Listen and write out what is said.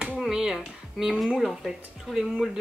Tous mes moules en fait, tous les moules de